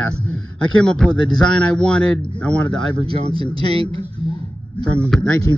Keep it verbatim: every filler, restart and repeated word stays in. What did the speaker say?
I came up with the design I wanted. I wanted the Iver Johnson tank from nineteen.